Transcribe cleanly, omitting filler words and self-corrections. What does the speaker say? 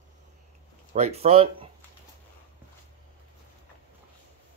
Right front.